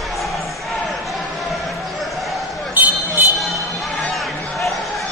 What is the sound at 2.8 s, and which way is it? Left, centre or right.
Vehicle, right.